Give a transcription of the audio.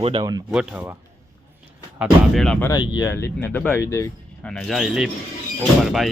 ગોડાઉનમાં ગોઠવવા. આ તો આ બેડા ભરાઈ ગયા, લીપને દબાવી દેવી અને જાય લીપ ઉપર ભાઈ.